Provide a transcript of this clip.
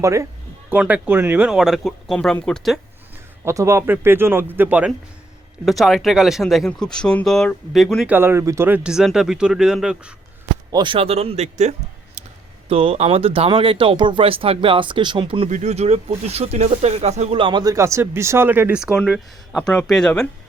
নাম্বারে কন্ট্যাক্ট করে নেবেন অর্ডার কনফার্ম করতে, অথবা আপনি পেজও নক দিতে পারেন। এটা হচ্ছে আরেকটা কালেকশন দেখেন, খুব সুন্দর বেগুনি কালারের ভিতরে ডিজাইনটা, ভিতরে ডিজাইনটা অসাধারণ দেখতে। তো আমাদের ধামাকা একটা অফার প্রাইস থাকবে আজকে সম্পূর্ণ ভিডিও জুড়ে। 2500 3000 টাকার কাঁথাগুলো আমাদের কাছে বিশাল একটা ডিসকাউন্টে আপনারা পেয়ে যাবেন।